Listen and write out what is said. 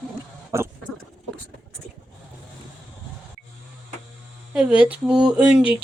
Evet, bu önceki.